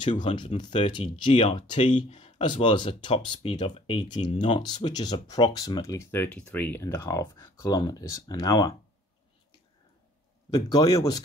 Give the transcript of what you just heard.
230 GRT, as well as a top speed of 18 knots, which is approximately 33.5 kilometers an hour. The Goya was